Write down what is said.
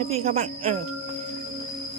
ให้พี่เขาบ้าง เออ